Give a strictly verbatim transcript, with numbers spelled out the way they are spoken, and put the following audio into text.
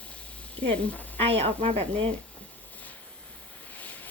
เห็นไอออกมาแบบนี้